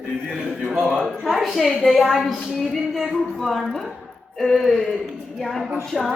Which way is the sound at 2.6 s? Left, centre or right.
Centre.